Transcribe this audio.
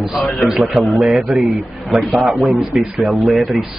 Is like a leathery, like Batwing's basically a leathery.